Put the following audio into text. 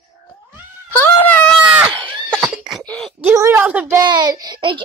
Hold her up! Do it on the bed.